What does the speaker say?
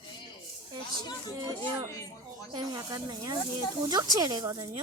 예, 잠깐만요. 이게 도적체리거든요.